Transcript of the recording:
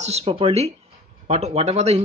Properly, whatever the